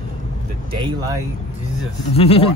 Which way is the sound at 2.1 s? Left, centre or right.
Centre.